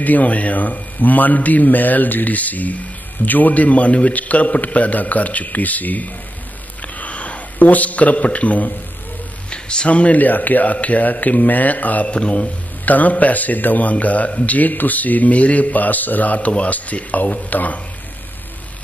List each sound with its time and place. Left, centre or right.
0.0 s a man's voice: left
7.0 s sniff: left
7.5 s speech: left
9.5 s a sound: left
9.8 s a man's voice: left
12.1 s speech: left
12.8 s speech: left